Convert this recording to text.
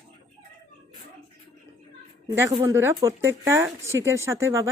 দেখো বন্ধুরা, প্রত্যেকটা শিকের সাথে বাবা।